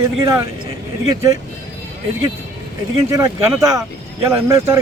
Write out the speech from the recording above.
ఎదిగించిన ఘనత ఇలా ఎంఎస్ఆర్.